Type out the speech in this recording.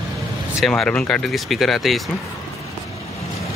Same Harman Kardon के speaker आते हैं इसमें।